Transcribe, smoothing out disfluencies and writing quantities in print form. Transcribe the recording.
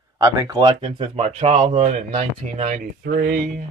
I've been collecting since my childhood in 1993.